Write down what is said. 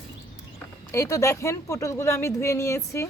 এই তো দেখেন পটলগুলো আমি ধুয়ে নিয়েছি।